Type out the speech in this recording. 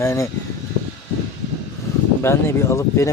Yani ben de bir alıp veremiyorum.